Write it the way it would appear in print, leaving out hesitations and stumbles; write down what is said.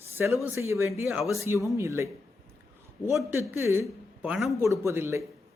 செலவு செய்ய வேண்டிய அவசியமும் இல்லை. ஓட்டுக்கு பணம் கொடுப்பதில்லை.